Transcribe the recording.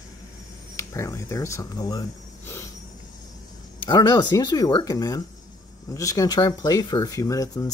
Apparently there's something to load. I don't know. It seems to be working, man. I'm just going to try and play for a few minutes and